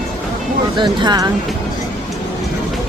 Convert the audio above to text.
ออกเดินทาง